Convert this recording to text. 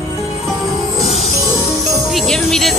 He giving me this